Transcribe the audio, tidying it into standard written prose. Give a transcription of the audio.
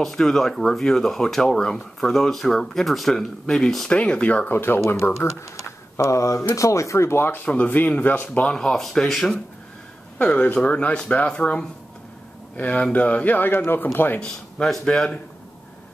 Do like a review of the hotel room for those who are interested in maybe staying at the Ark Hotel Wimberger. It's only 3 blocks from the Wien Westbahnhof station. There's a very nice bathroom, and yeah, I got no complaints. Nice bed.